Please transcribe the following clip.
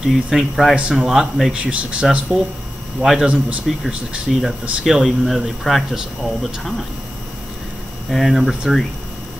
Do you think practicing a lot makes you successful? Why doesn't the speaker succeed at the skill even though they practice all the time? And number three,